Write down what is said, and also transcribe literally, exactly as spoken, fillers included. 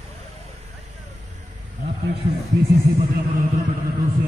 B C C ഭദ്രാമ എത്രയും പെട്ടെന്ന് toss.